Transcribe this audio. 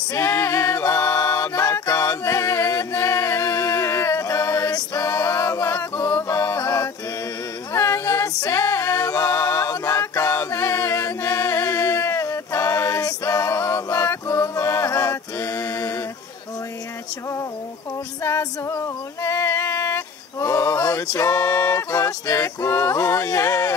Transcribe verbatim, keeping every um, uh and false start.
Сіла на калини та й стала кувати. Сіла на калини та й стала кувати. Ой, а чого ж зазуле, Ой, чого ж ти кує?